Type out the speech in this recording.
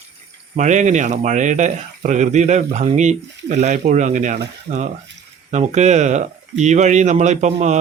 മഴ എങ്ങനെയാണ്? മഴയുടെ പ്രകൃതിയുടെ ഭംഗി എല്ലായ്പ്പോഴും അങ്ങനെയാണ്. നമുക്ക് ഈ വഴി നമ്മളിപ്പം.